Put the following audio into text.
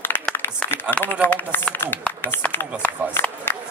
Es geht einfach nur darum, das zu tun, was ich weiß.